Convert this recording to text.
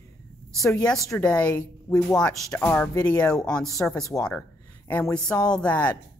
So yesterday we watched our video on surface water, and we saw that